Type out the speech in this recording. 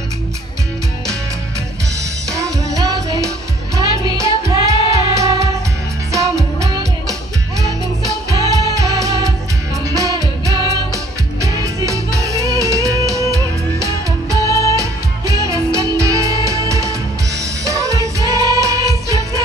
Summer loving had me a blast. Summer loving happened so fast. I met a girl crazy for me, met a boy cute as can be. Summer days.